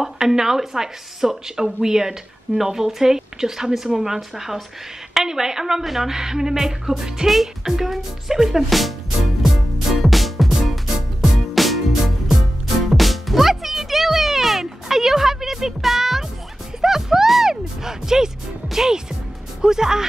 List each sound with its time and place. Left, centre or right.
0.0 s speech: centre
6.1 s music: centre
7.6 s speech: centre
9.4 s music: centre
12.9 s music: centre
19.6 s speech: centre